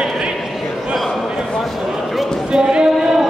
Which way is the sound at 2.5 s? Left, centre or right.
Right.